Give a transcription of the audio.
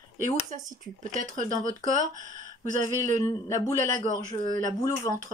Et où ça se situe? Peut-être dans votre corps, vous avez la boule à la gorge, la boule au ventre.